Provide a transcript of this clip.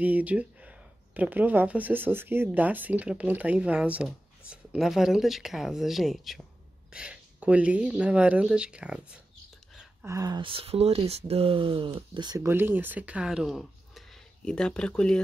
Vídeo pra provar para as pessoas que dá sim pra plantar em vaso, ó. Na varanda de casa, gente, ó. Colhi na varanda de casa. As flores da cebolinha secaram, ó. E dá pra colher.